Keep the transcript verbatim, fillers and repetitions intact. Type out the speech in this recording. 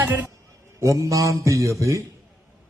ഒന്നാം തീയതി.